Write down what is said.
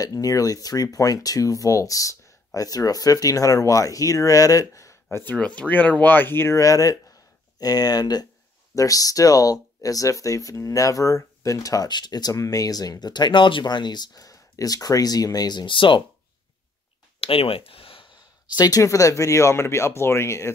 At nearly 3.2 volts. I threw a 1500 watt heater at it. I threw a 300 watt heater at it, and they're still as if they've never been touched. It's amazing. The technology behind these is crazy amazing. So, anyway, stay tuned for that video. I'm going to be uploading it.